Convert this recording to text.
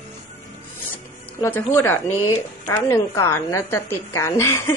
เราจะพูดแบบนี้แป๊บหนึ่งก่อนแล้วจะติดกัน